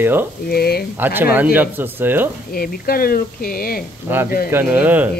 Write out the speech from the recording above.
예. 아침 안 잡섰어요? 예, 밑간을 이렇게. 아, 밑간을.